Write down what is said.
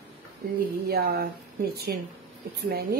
اللي هي 280.